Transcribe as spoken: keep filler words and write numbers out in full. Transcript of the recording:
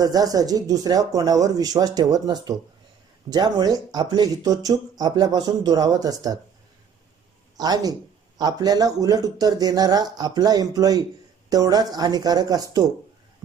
सहजासहजी दुसऱ्या कोणावर विश्वास ठेवत नसतो, ज्यामुळे आपले हितोच्छुक आपल्यापासून दुरावत असतात आणि आपल्याला उलट उत्तर देणारा आपला एम्प्लॉई तेवढाच हानिकारक असतो.